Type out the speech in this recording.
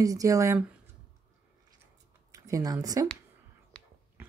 Сделаем финансы.